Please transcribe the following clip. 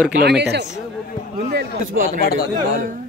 Kilometers.